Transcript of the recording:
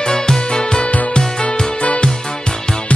(no speech)